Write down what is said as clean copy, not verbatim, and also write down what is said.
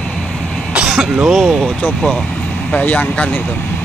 Loh, coba bayangkan itu.